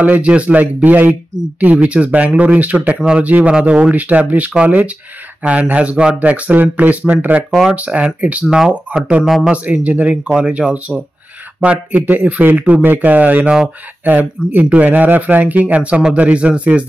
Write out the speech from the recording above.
Colleges like BIET, which is Bangalore Institute of Technology, one of the old established college, and has got the excellent placement records, and it's now autonomous engineering college also. But it failed to make a into NIRF ranking, and some of the reasons is